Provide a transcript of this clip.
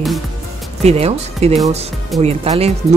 Fideos orientales.